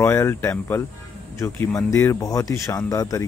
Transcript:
Royal temple, जो कि मंदिर बहुत ही शानदार तरीके।